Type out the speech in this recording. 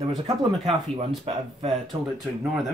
There was a couple of McAfee ones, but I've told it to ignore them.